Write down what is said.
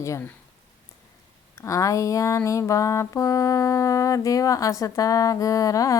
आई आणि बाप देवा असता घरा.